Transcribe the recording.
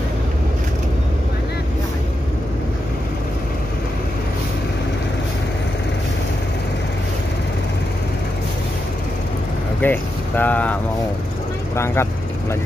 Oke, kita mau berangkat.